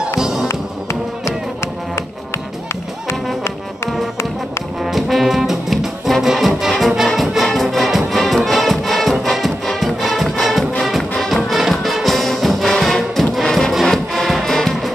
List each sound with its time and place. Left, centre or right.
0.2 s music: centre
0.5 s music: left
4.8 s brass instrument: centre
7.5 s music: centre